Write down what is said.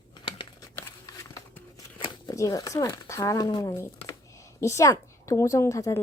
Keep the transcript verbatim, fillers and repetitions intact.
뭐지, 이거 설마 다 하라는 건 아니겠지. 미션! 동성 다자를.